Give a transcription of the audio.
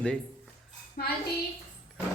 Malti.